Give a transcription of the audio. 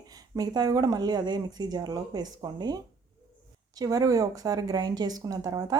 మిగతావి కూడా మళ్ళీ అదే మిక్సీ జార్లోకి వేసుకోండి. చివరి ఒకసారి గ్రైండ్ చేసుకున్న తర్వాత.